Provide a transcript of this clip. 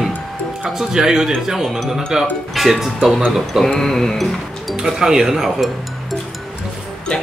它吃起来有点像我们的那个茄子豆那种豆。那汤也很好喝。